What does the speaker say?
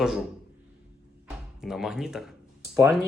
На магнітах. В спальні.